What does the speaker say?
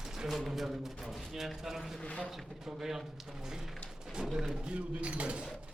Przechodzą wiadem na prawo. Nie, staram się tu patrzeć tych czołgających, co mówisz. Jeden Gilu, drugi B.